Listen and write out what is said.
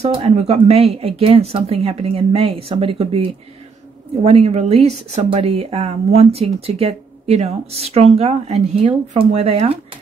And we've got May again, something happening in May. Somebody could be wanting a release, somebody wanting to get, you know, stronger and heal from where they are.